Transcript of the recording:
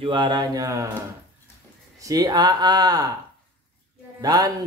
Juaranya si AA dan.